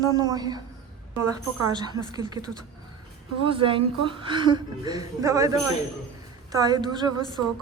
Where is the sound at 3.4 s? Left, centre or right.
Centre.